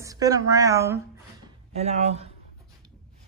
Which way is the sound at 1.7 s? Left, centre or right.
Right.